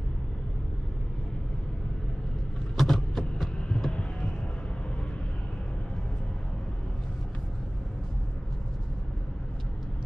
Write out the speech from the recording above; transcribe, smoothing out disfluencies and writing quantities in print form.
(no speech)